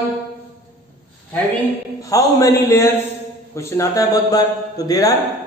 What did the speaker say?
Having how many layers, question आता है बहुत बार, तो there are